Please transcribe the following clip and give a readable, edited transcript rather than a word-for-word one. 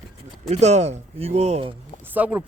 일단 이거 싸구려.